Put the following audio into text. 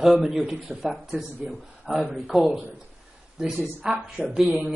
Hermeneutics of facticity, however he calls it. This is actually being